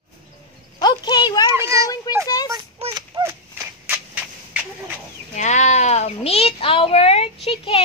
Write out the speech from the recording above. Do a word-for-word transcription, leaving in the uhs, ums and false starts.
Okay, where are we going, princess? Yeah, meet our chicken.